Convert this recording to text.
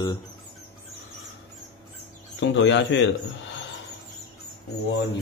棕头鸦雀的窝里。